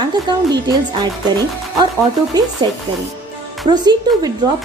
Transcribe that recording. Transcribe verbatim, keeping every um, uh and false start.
Bank account details add करें और auto पे सेट करें। Proceed to withdraw.